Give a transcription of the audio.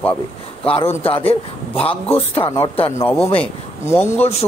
পাবে, কারণ তাদের ভাগ্যস্থান অর্থাৎ নবমে মঙ্গল।